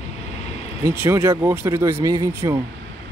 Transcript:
21 de agosto de 2021.